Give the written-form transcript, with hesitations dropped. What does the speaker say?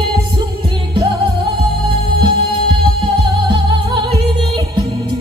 숨길까?